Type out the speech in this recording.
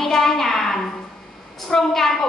ได้งาน โครงการ